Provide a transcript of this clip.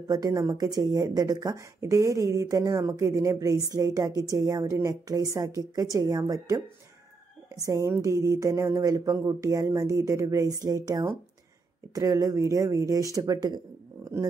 എളുപ്പത്തിൽ നമുക്ക് ചെയ്തെടുക്കാം. ഇതേ രീതിയിൽ തന്നെ നമുക്ക് ഇതിനെ ബ്രേസ്ലെറ്റ് ആക്കി ചെയ്യാം, ഒരു നെക്ലേസ് ആക്കിയൊക്കെ ചെയ്യാൻ പറ്റും. സെയിം രീതിയിൽ തന്നെ ഒന്ന് വലുപ്പം കൂട്ടിയാൽ മതി, ഇതൊരു ബ്രേസ്ലെറ്റ് ആവും. ഇത്രയേ ഉള്ളൂ വീഡിയോ. വീഡിയോ ഇഷ്ടപ്പെട്ട് എന്ന്